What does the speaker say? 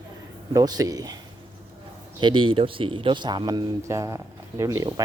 โดส4ใช้ดีโดส4โดส3มันจะเหลวๆไป